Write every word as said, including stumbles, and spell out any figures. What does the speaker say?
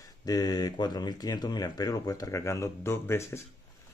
De cuatro mil quinientos miliamperios hora, lo puede estar cargando dos veces.